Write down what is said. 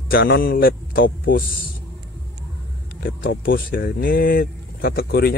Canon Leptopus. Leptopus ya, ini kategorinya